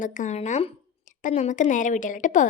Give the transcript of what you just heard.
കാണാം. അപ്പം നമുക്ക് നേരെ വീഡിയോയിലോട്ട് പോകാം.